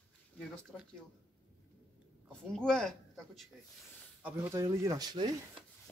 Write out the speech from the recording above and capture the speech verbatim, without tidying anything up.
Někdo ztratil. A funguje, tak počkej. Aby ho tady lidi našli.